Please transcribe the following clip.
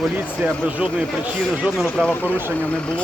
Поліція без жодної причини, жодного правопорушення не було.